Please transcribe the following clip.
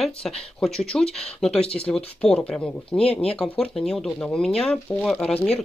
Хоть чуть-чуть, ну то есть если вот в пору прям обувь, мне некомфортно, неудобно. У меня по размеру.